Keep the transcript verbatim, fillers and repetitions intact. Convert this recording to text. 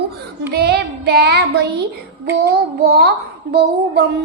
बे, बॅ, बै, बो, बॉ, बौ, बम.